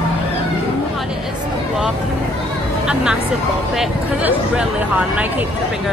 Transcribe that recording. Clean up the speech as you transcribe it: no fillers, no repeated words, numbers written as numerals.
How hard it is to walk a massive ball pit because it's really hard and I keep tripping.